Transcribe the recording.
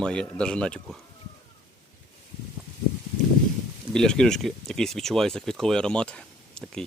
Немає навіть натяку. Біля шкірочки якийсь відчувається квітковий аромат такий.